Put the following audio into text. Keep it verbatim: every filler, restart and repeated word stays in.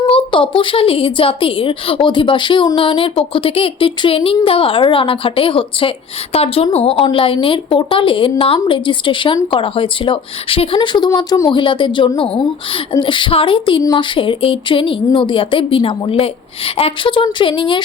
তপশালী জাতির অধিবাসী উন্নয়নের পক্ষ থেকে একটি ট্রেনিং দেওয়ার রানাঘাটে হচ্ছে। তার জন্য অনলাইনের পোর্টালে নাম রেজিস্ট্রেশন করা হয়েছিল। সেখানে শুধুমাত্র মহিলাদের জন্য সাড়ে তিন মাসের এই ট্রেনিং নদিয়াতে বিনামূল্যে। একশো জন ট্রেনিংয়ের।